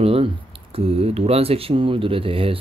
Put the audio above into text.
그 노란색 식물들에 대해서.